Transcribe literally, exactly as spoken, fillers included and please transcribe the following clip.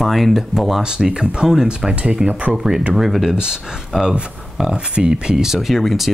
Find velocity components by taking appropriate derivatives of uh, phi p. So here we can see